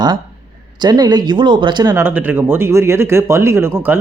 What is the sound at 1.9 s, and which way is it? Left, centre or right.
Speech, right.